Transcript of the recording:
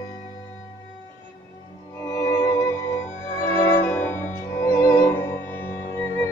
(no speech)